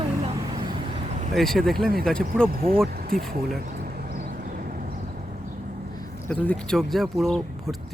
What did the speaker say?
এসে দেখলাম এই গাছে পুরো ভর্তি ফুল, একদম যতদিক চোখ যায় পুরো ভর্তি।